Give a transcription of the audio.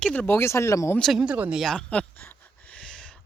새끼들 먹이 살리려면 엄청 힘들겠네, 야.